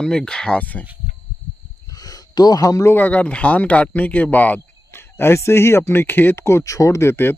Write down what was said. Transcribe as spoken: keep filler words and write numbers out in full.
में घास है। तो हम लोग अगर धान काटने के बाद ऐसे ही अपने खेत को छोड़ देते हैं।